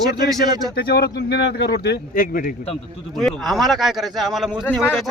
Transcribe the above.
Road जरी केला तर त्याच्यावर तुम्ही देणार का रोड ते? एक मिनिट, एक मिनिट. आम्हाला काय करायचं? आम्हाला मोजणी होऊ द्यायचं.